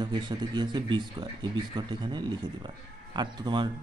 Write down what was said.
এর সাথে কি আছে? বি স্কোয়ার, এই বি স্কোয়ারটা এখানে লিখে দিবা। আর তো তোমার।